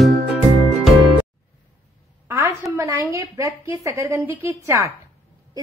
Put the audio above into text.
आज हम बनाएंगे व्रत की शकरकंदी की चाट।